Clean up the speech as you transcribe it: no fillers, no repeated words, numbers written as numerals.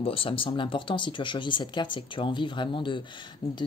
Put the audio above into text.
Bon, ça me semble important, si tu as choisi cette carte, c'est que tu as envie vraiment de